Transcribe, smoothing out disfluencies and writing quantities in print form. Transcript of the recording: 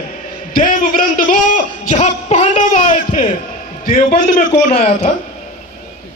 देववृंद वो जहां पांडव आए थे, देवबंद में कौन आया था?